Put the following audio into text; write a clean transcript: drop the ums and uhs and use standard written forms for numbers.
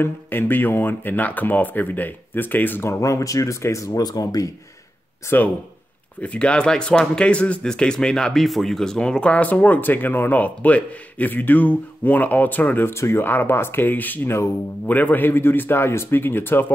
And be on and not come off every day. This case is going to run with you. This case is what it's going to be. So if you guys like swapping cases, this case may not be for you because it's going to require some work taking it on and off. But if you do want an alternative to your OtterBox case, you know, whatever heavy duty style you're speaking, your tough